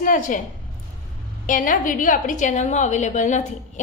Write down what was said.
છે એના વિડીયો આપણી ચેનલમાં અવેલેબલ નથી.